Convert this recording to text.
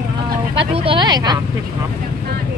เอาปลาทูตัวเท่าไหร่คะ 30ครับ